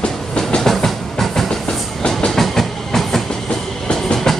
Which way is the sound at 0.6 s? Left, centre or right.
Centre.